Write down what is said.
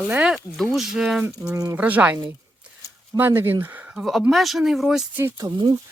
Але дуже врожайний. У мене він обмежений в рості, тому.